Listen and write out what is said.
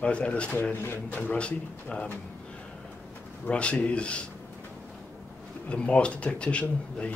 Both Allistair and Rassie. Rassie is the master tactician.